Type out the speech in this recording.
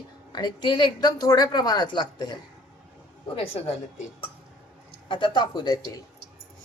आणि तेल एकदम थोड्या प्रमाणात लागतं ह्याला. पुरेसं झालं तेल. आता तापू द्या तेल.